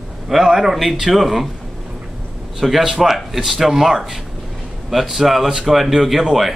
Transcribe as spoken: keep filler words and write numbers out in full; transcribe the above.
Well, I don't need two of them. So guess what? It's still March. Let's, uh, let's go ahead and do a giveaway.